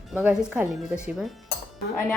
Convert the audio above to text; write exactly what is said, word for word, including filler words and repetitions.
मग अशीच खाल्ली मी तशी पण. आणि.